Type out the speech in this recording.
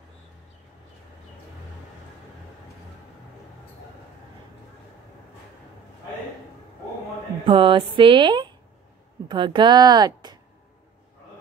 भ से भगत।